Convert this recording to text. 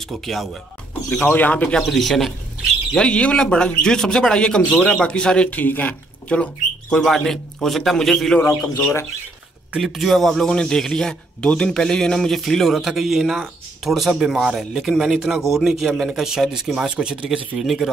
इसको क्या हुआ है। दिखाओ यहाँ पे क्या पोजीशन है यार। ये वाला बड़ा जो सबसे बड़ा ये कमज़ोर है, बाकी सारे ठीक हैं। चलो कोई बात नहीं, हो सकता है मुझे फील हो रहा हो कमज़ोर है। क्लिप जो है वो आप लोगों ने देख लिया है। 2 दिन पहले जो है ना मुझे फील हो रहा था कि ये ना थोड़ा सा बीमार है, लेकिन मैंने इतना गौर नहीं किया। मैंने कहा शायद इसकी माँ इसको अच्छे तरीके से फीड नहीं कर।